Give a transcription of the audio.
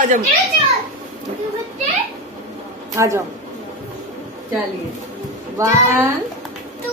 आ जाओ, आ जाओ। चलिए 1।